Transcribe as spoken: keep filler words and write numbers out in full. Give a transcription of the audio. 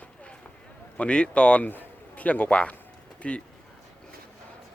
วันนี้ตอนเที่ยงกว่าๆที่